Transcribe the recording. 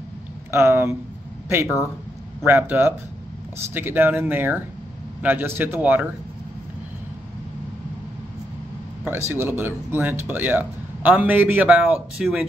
paper wrapped up. I'll stick it down in there, and I just hit the water. Probably see a little bit of glint, but yeah. I'm maybe about 2 inches.